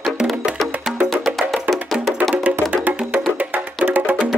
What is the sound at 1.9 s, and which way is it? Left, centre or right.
Music, centre.